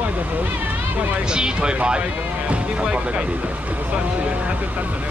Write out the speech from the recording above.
鸡腿排。另外一个概念，不算是，它就单纯。